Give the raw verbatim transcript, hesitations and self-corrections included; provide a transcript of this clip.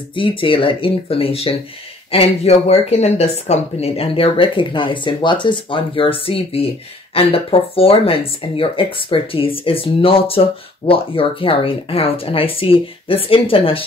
Detail and information, and you're working in this company and they're recognizing what is on your C V, and the performance and your expertise is not what you're carrying out. And I see this international